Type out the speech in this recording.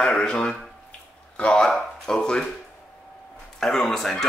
I originally got Oakley, everyone was saying,